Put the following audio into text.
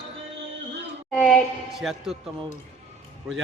এক। 76তম।